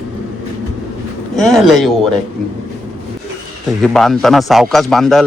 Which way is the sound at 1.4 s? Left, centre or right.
Centre.